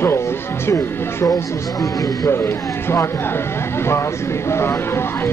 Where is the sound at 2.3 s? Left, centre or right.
Left.